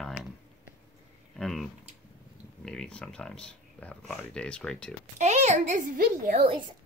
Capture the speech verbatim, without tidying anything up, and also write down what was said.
And maybe sometimes to have a cloudy day is great too. And this video is